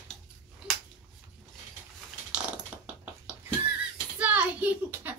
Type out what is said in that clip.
Sorry.